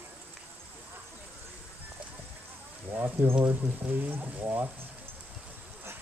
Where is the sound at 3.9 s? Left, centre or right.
Right.